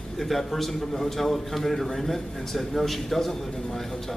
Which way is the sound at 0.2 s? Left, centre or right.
Centre.